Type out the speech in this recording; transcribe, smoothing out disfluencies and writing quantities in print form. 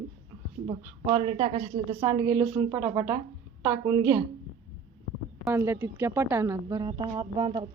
Already टाकायचे असले तर सांडगे लसूण पटापटा टाकून घ्या. बांधल्या तितक्या पटानात. बरं, आता हात बांधावं.